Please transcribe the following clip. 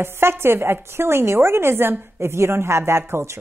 Effective at killing the organism if you don't have that culture.